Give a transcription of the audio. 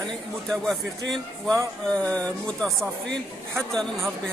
يعني متوافقين ومتصافين حتى ننهض.